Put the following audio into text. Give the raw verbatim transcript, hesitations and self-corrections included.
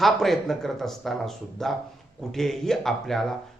हा प्रयत्न करत असताना सुद्धा कुठेही आपल्याला.